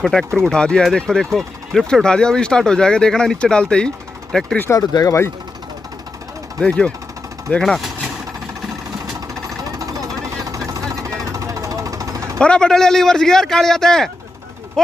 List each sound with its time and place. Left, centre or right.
0.0 s speech: centre
4.6 s speech: left
6.6 s speech: centre
9.3 s vehicle: right
12.4 s speech: centre